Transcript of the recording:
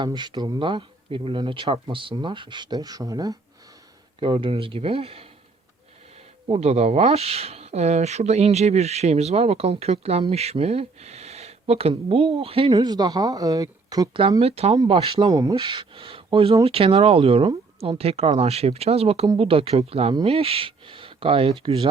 Durumda. Birbirlerine çarpmasınlar. İşte şöyle. Gördüğünüz gibi. Burada da var. Şurada ince bir şeyimiz var. Bakalım köklenmiş mi? Bakın bu henüz daha köklenme tam başlamamış. O yüzden onu kenara alıyorum. Onu tekrardan şey yapacağız. Bakın bu da köklenmiş. Gayet güzel.